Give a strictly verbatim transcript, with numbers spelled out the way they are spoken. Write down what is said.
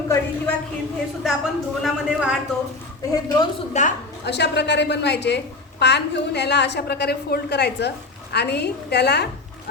कढी किंवा खीर हे सुद्धा आपण द्रोणामध्ये वाढतो. तर हे द्रोणसुद्धा अशा प्रकारे बनवायचे. पान घेऊन याला अशा प्रकारे फोल्ड करायचं आणि त्याला.